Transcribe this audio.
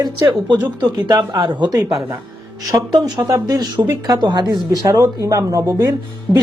এর চেয়ে উপযুক্ত কিতাব আর হতেই পারে না। সপ্তম শতাব্দীর সুবিখ্যাত হাদিস বিশারদ ইমাম নববীর।